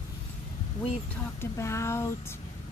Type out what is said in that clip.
We've talked about